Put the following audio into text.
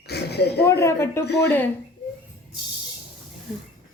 போடுறா பட்டு, போடு.